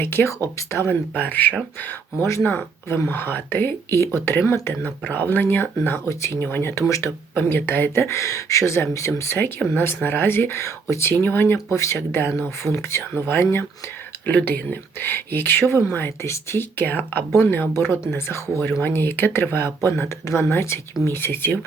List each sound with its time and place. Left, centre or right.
0.0 s speech: left
1.1 s speech: left
4.9 s speech: left
6.1 s speech: left
6.4 s speech: left
7.3 s speech: left
11.1 s speech: left
11.5 s speech: left
14.3 s speech: left